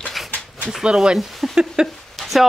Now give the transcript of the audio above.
This little one. So